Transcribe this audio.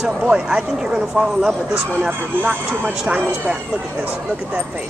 So boy, I think you're going to fall in love with this one after not too much time has spent. Look at this. Look at that face.